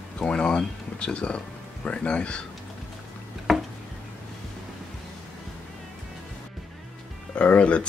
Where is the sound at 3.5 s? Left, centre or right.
Centre.